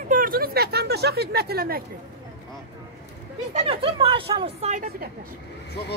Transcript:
Borcunuz vətəndaşa xidmət eləməkdir. Bizdən ötürü maaş alırsınız ayda bir dəfə. Çox.